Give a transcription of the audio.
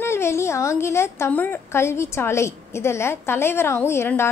திருநெல்வேலி ஆங்கில தமிழ் கல்விச்சாலை இதில் தலைவராகவும் 2